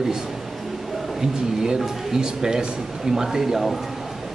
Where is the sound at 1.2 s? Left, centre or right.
Centre.